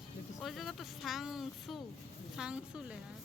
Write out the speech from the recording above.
ওই জায়গা তো সাংসু সাংসু লেখা।